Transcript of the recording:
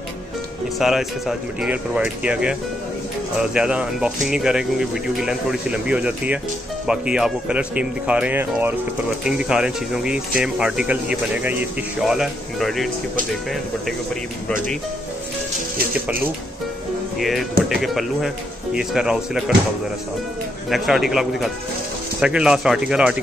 ये सारा इसके साथ मटेरियल प्रोवाइड किया गया है। ज़्यादा अनबॉक्सिंग नहीं कर रहे क्योंकि वीडियो की लेंथ थोड़ी सी लंबी हो जाती है। बाकी आपको कलर स्कीम दिखा रहे हैं और उसके ऊपर वर्किंग दिखा रहे हैं चीज़ों की। सेम आर्टिकल ये बनेगा। ये इसकी शॉल है एम्ब्रॉयडरी इसके ऊपर देख रहे हैं, दुपट्टे के ऊपर ये एम्ब्रॉयडरी, ये इसके पल्लू, ये दुपट्टे के पल्लू हैं, ये इसका राव सिलक का ट्राउज़र है साथ। नेक्स्ट आर्टिकल आपको दिखाते हैं, second last article.